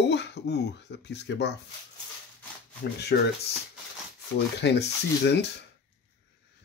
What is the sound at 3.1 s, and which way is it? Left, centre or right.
Speech, left.